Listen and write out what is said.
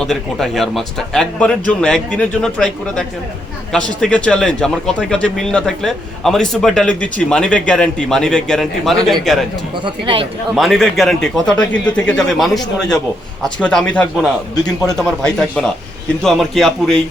আমাদের কোটা হেয়ার মাস্কটা একবারের জন্য, একদিনের জন্য ট্রাই করে দেখেন। কাশিস থেকে চ্যালেঞ্জ, আমার কথায় কাজে মিল না থাকলে আমার ইসুপার ডায়লগ দিচ্ছি, money back guarantee, money back guarantee, money back guarantee, money back guarantee. কথাটা কিন্তু থেকে যাবে, মানুষ মরে যাব, আজকে হয়তো আমি থাকবো না, দুদিন পরে তো আমার ভাই থাকবে না, কিন্তু আমার কেয়াপুর এই।